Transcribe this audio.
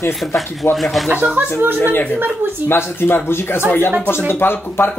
Jestem taki głodny, chodzę, A to chodź, może mamy że ja nie wiem. Team Arbuzik. Masz Team Arbuzik, a słuchaj, ja bym poszedł do parku.